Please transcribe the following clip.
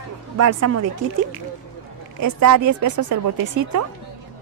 Bálsamo de Kitty. Está a 10 pesos el botecito.